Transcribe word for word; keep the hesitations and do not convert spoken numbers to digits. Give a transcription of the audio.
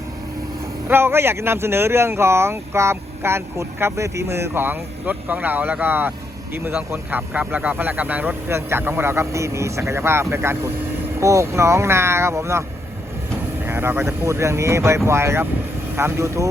เราก็อยากจะนำเสนอเรื่องของความการขุดครับด้วยฝีมือของรถของเราแล้วก็ฝีมือของคนขับครับแล้วก็พละกำลังรถเครื่องจักรของเราครับที่มีศักยภาพในการขุดโคกหนองนาครับผมเนาะ นะฮะเราก็จะพูดเรื่องนี้บ่อยๆครับทำ YouTube.